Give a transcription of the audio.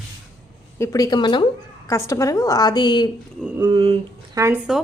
ఇప్పుడు ఇక మనం కస్టమర్ ఆది హ్యాండ్స్తో.